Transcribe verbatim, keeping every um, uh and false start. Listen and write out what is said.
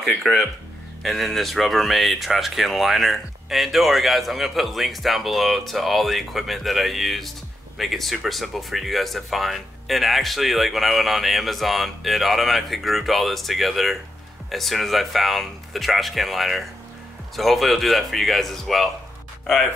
Bucket grip, and then this Rubbermaid trash can liner. And don't worry guys, I'm gonna put links down below to all the equipment that I used, make it super simple for you guys to find. And actually, like when I went on Amazon, it automatically grouped all this together as soon as I found the trash can liner. So hopefully it'll do that for you guys as well. All right,